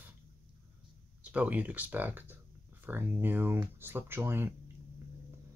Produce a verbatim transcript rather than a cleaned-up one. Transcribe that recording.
It's about what you'd expect for a new slip joint.